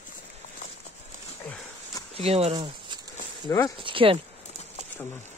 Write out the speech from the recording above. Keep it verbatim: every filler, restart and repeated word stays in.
Tiken var ha. Ne var? Tiken. Tamam.